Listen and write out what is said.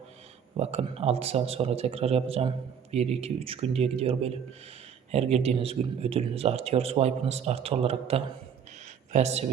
Bakın, 6 saat sonra tekrar yapacağım. 1, 2, 3 gün diye gidiyor böyle. Her girdiğiniz gün ödülünüz artıyor. Swipe'ınız artı olarak da. Passive.